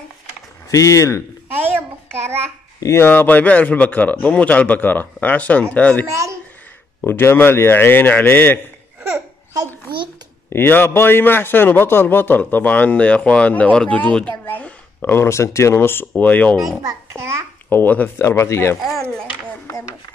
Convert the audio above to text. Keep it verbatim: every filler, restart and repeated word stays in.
فيل. هاي بكرة. يا باي بيعرف البكرة، بموت على البكرة. أحسنت. هذه وجمل، يا عيني عليك. هديك. يا باي ما أحسن، وبطل بطل. طبعا يا أخوان ورد وجود عمره سنتين ونص ويوم، هو ثلاث أربعة أيام.